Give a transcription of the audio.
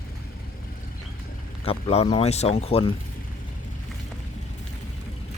กับเราน้อยสองคน